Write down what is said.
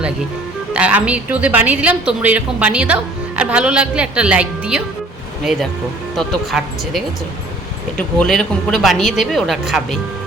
লাগে। তা আমি একটু ওদের বানিয়ে দিলাম, তোমরা এরকম বানিয়ে দাও, আর ভালো লাগলে একটা লাইক দিও। এই দেখো তত খাচ্ছে, দেখেছো? একটু ঘোল এরকম করে বানিয়ে দেবে, ওরা খাবে।